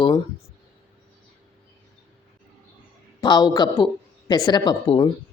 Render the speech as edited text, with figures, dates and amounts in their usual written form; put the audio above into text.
పావు కప్పు పెసరపప్పు.